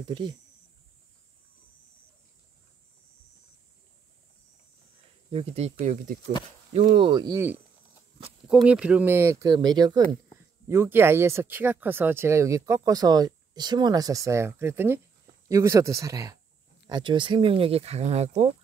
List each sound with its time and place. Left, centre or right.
0.0 s speech: centre
5.3 s speech: right